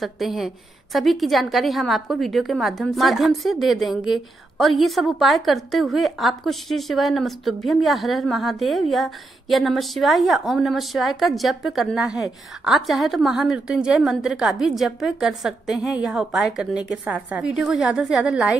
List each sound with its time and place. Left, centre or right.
0.0 s a woman's voice: centre